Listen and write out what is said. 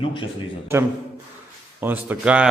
Люк зараз різати. Ось така.